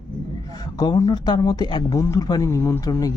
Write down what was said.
Governor তার মতে এক বন্ধুর বাড়ি নিমন্ত্রণে।